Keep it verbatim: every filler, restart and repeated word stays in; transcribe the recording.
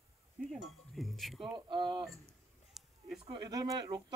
ठीक है ना? तो आ, इसको इधर मैं रोकता।